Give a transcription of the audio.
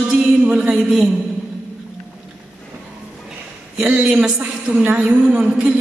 الموجودين والغايبين، يلي مسحتوا من عيونهم كل.